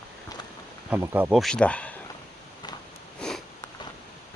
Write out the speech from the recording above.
한번 가봅시다.